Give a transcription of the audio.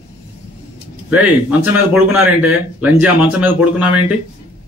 రేయ్, మంచం మీద పడుకున్నారంటే లంజా, మంచం మీద పడుకున్నావేంటి?